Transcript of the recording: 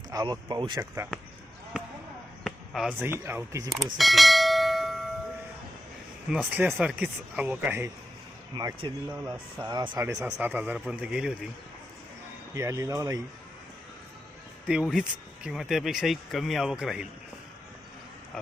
आवक पाहू शकता. आजही आवकेची परिस्थिती नसल्यासारखीच आवक आहे. मागच्या लिलावाला 6, 6.5, 7 हजारापर्यंत गेली होती. या लिलावालाही तेवढीच किंवा त्यापेक्षाही कमी आवक राहील.